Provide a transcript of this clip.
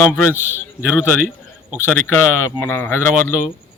Conference జరుగుతుంది. ఒకసారి ఇక్కడ మన హైదరాబాద్లో.